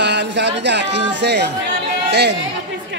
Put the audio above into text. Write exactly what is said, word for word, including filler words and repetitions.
Ano sabi niya? fifteen. ten.